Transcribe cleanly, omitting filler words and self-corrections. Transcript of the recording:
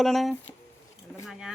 കൊല്ലണേ?